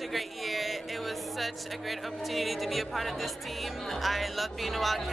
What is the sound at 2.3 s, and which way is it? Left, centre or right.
Speech, centre.